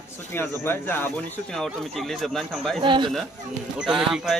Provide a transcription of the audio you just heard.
शुटिंआ जोब्बाय, जोंहा आब'नि शुटिंआ अट'मेटिकलि जोबनानै थांबाय जोंजोंनो। दा ओमफ्राय।